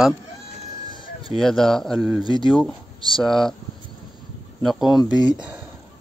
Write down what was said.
في هذا الفيديو سنقوم.